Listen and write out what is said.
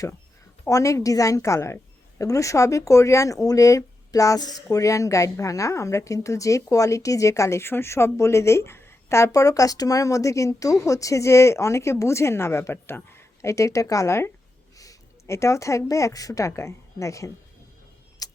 অনেক design colour, এগুলো সবই কোরিয়ান উলের plus Korean guide ভাঙা। আমরা কিন্তু যে কোয়ালিটি যে কালেকশন সব বলে দেই, তারপরও কাস্টমারের মধ্যে কিন্তু হচ্ছে যে অনেকে বুঝেন না ব্যাপারটা। এটা একটা কালার, এটাও থাকবে 100 টাকায়। দেখেন।